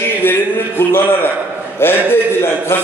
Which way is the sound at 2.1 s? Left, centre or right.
Left.